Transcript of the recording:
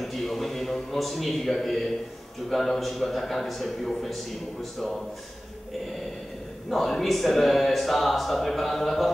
Quindi non significa che giocando con 5 attaccanti sia più offensivo. Questo, no, il mister sta preparando la partita.